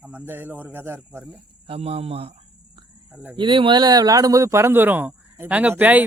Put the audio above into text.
ஆமாம், அந்த இதில் ஒரு விதை இருக்கு பாருங்க. ஆமாம் ஆமாம். நல்ல இது முதல்ல விளையாடும் போது பறந்து வரும். நாங்கள் பேய்.